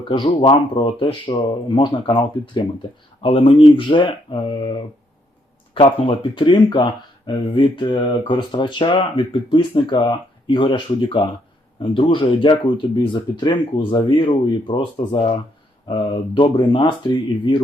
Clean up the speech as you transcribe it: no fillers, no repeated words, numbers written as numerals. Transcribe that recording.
Кажу вам про те, що можна канал підтримати. Але мені вже капнула підтримка від користувача, від підписника Ігоря Швидюка. Друже, дякую тобі за підтримку, за віру і просто за добрий настрій і віру.